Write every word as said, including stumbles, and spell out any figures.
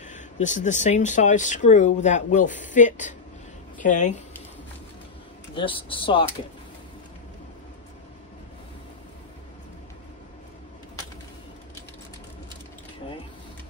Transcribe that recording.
This is the same size screw that will fit, okay, this socket. Okay.